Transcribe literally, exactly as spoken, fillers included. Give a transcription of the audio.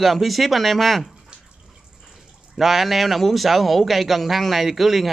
Gồm phí ship anh em ha. Rồi anh em nào muốn sở hữu cây cần thăng này thì cứ liên hệ.